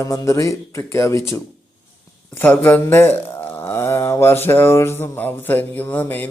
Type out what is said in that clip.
ധനമന്ത്രി പ്രഖ്യാപിച്ചു. സർക്കാരിന്റെ വാർഷികാഘോഷം അവസാനിക്കുന്നത് മെയ്.